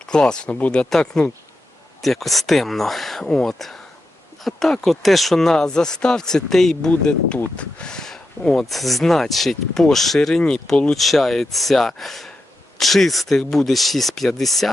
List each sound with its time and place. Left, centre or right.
0.0 s speech: centre
0.9 s speech: centre
7.0 s speech: centre
10.9 s speech: centre